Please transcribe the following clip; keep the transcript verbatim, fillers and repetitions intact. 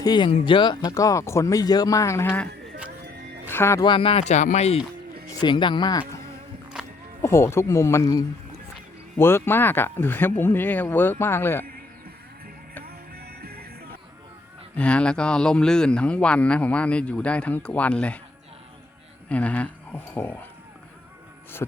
ที่ยังเยอะแล้วก็คนไม่เยอะมากนะฮะ คาดว่าน่าจะไม่เสียงดังมาก โอ้โห ทุกมุมมัน work มากอะ่ะ ดูในมุมนี้ work มากเลยอะนะฮะ แล้วก็ร่มรื่นทั้งวันนะ ผมว่านี่อยู่ได้ทั้งวันเลย นี่นะฮะ โอ้โห สุด